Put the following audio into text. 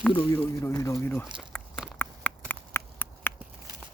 위로 위로 위로 위로 위로.